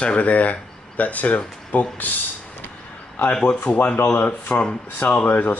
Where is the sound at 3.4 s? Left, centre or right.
Left.